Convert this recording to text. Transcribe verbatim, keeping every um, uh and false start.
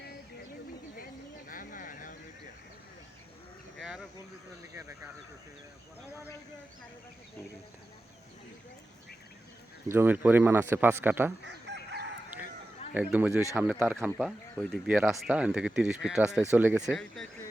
জমির পরিমাণ আছে পাঁচ কাঠা। একদম ওই যে সামনে তার খাম্পা, ওই দিক দিয়ে রাস্তা, এখান থেকে তিরিশ ফিট রাস্তায় চলে গেছে।